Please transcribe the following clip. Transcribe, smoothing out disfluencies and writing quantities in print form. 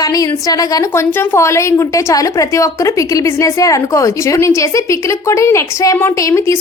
కానీ ఇన్స్టాలో కానీ కొంచెం ఫాలోయింగ్ ఉంటే చాలు, ప్రతి ఒక్కరు పికిల్ బిజినెస్ అని అనుకోవచ్చు. ఇప్పుడు నేను చేసే పికిల్ కూడా నేను ఎక్స్ట్రా అమౌంట్ ఏమి.